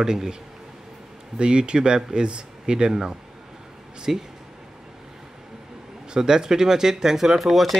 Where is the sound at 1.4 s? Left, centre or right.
Right.